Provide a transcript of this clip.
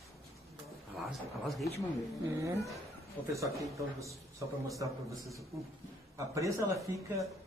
Olha lá os dentes, mano. É. Bom, pessoal, aqui então, só para mostrar para vocês, a presa ela fica.